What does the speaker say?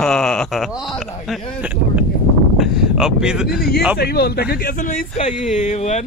अब पिज्जा ये सही बोलता है क्योंकि असल में इसका ये वो है।